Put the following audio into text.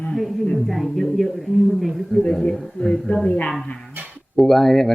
ให้เข้าใจเยอะๆเลยให้เข้าใจลึกๆ เลยต้องพยายามหา อุบายเนี่ย